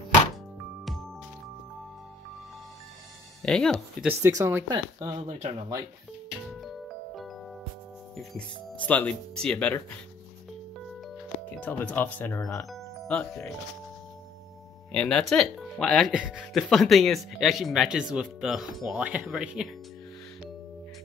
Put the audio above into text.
There you go. It just sticks on like that. Let me turn on the light. You can slightly see it better. Can't tell if it's off center or not. Oh, there you go. And that's it. Wow, the fun thing is, it actually matches with the wall I have right here.